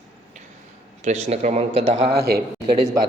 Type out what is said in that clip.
प्रश्न क्रमांक 10 आहे, अलीकडेच.